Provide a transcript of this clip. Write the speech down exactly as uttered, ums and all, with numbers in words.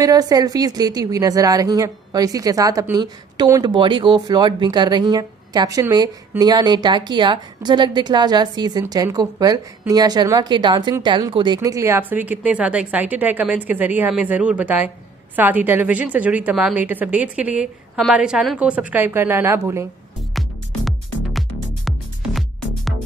Mirror selfies लेती हुई नजर आ रही हैं और इसी के साथ अपनी टोन्ड बॉडी को फ्लॉट भी कर रही हैं। कैप्शन में निया ने टैग किया झलक दिखला जा सीजन टेन को। वेल, निया शर्मा के डांसिंग टैलेंट को देखने के लिए आप सभी कितने ज्यादा एक्साइटेड है, कमेंट्स के जरिए हमें जरूर बताएं। साथ ही टेलीविजन से जुड़ी तमाम लेटेस्ट अपडेट्स के लिए हमारे चैनल को सब्सक्राइब करना ना भूलें।